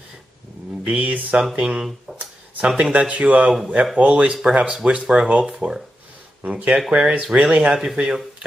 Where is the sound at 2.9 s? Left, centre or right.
Right.